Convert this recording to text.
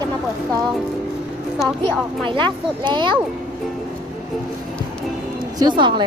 จะมาเปิดซอง ซองที่ออกใหม่ล่าสุดแล้ว ชื่อซองอะไร